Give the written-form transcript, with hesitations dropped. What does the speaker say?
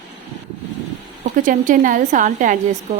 ఒక చెంచాన్నర salt add చేసుకోవాలి.